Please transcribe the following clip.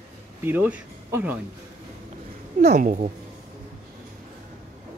Piros, arany. Na, moho.